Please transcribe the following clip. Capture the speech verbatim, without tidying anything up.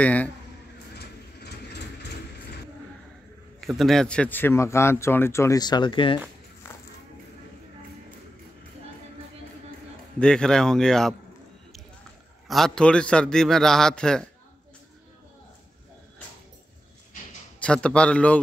हैं। कितने अच्छे अच्छे मकान, चौड़ी चौड़ी सड़कें देख रहे होंगे आप। आज थोड़ी सर्दी में राहत है। छत पर लोग।